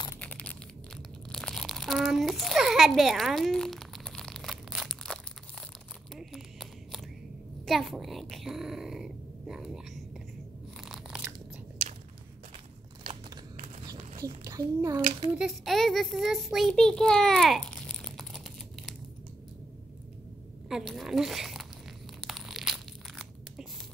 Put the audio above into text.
This is a headband. Definitely I can't. No, yeah. I think I know who this is. This is a sleepy cat. I don't know.